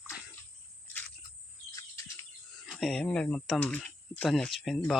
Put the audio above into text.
ఏం లేదు, మొత్తం మొత్తం చచ్చిపోయింది.